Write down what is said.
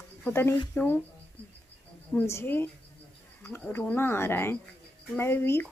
पता नहीं क्यों मुझे रोना आ रहा है। मैं वीक।